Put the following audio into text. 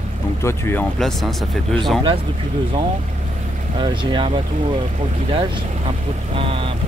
Donc toi tu es en place, hein, ça fait 2 ans. Je suis en place depuis 2 ans. J'ai un bateau pour le guidage, un